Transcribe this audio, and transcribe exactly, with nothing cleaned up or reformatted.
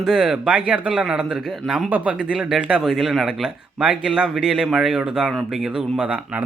வந்து பாக்கி இடத்துல நடந்திருக்கு. நம்ம பகுதியில் டெல்டா பகுதியில் நடக்கலை. பாக்கியெல்லாம் விடியலே மழையோடு தான் அப்படிங்கிறது உண்மை தான். நடந்து.